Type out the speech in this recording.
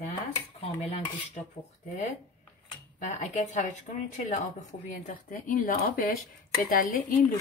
است، کاملا گوشتا پخته و اگر توجه کنید چه لعاب خوبی انداخته. این لعابش به دلیل این.